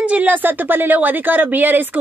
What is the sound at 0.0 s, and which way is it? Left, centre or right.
Speech, right.